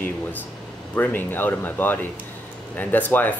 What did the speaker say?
Was brimming out of my body, and that's why I